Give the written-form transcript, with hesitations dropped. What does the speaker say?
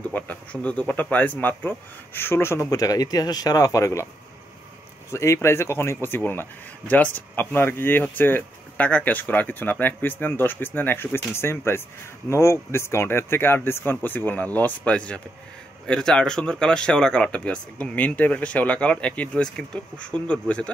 দুপাট্টা, খুব সুন্দর দুপাট্টা, প্রাইস মাত্র 1690 টাকা। ইতিহাসের সেরা অফার এগুলো। তো এই প্রাইসে কখনোই পসিবল না। জাস্ট আপনার গিয়ে হচ্ছে টাকা ক্যাশ করা, আর কিছু না। আপনি এক পিস নেন, 10 পিস নেন, 100 পিস নেন, same price, no discount. এর থেকে আর ডিসকাউন্ট পসিবল না, লস প্রাইস হিসাবে। এটা হচ্ছে আরেকটা সুন্দর কালার, শ্যাওলা কালারটা পিয়াস, একদম মেইন টাইপের একটা শ্যাওলা কালার, একই ড্রেস কিন্তু খুব সুন্দর ড্রেস এটা।